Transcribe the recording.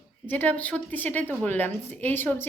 যেটা সত্যি সেটাই তো বললাম, এই সবজি।